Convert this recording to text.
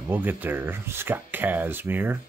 We'll get there. Scott Kazmir.